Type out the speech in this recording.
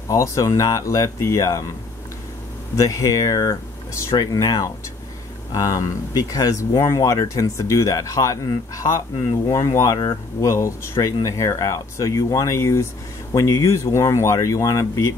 Also, not let the hair straighten out, because warm water tends to do that. Hot and warm water will straighten the hair out. So you want to use, when you use warm water, you want to be